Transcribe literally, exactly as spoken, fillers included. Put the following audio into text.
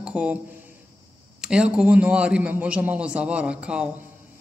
Iako ovo noir ime možda malo zavara kao.